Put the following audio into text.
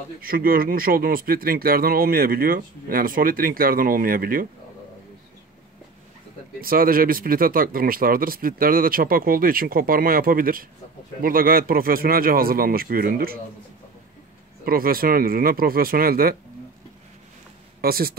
Şu görmüş olduğunuz split ringlerden olmayabiliyor. Yani solid ringlerden olmayabiliyor. Sadece bir split'e taktırmışlardır. Splitlerde de çapak olduğu için koparma yapabilir. Burada gayet profesyonelce hazırlanmış bir üründür. Profesyonel ürüne profesyonel de asist.